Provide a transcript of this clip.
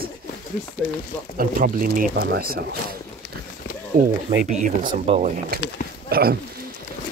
And probably me by myself. Or maybe even some bullying.